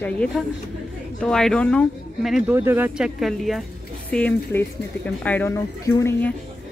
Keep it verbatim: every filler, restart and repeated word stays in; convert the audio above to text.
चाहिए था, तो I don't know, मैंने दो जगह चेक कर लिया सेम प्लेस में, लेकिन I don't know क्यों नहीं है।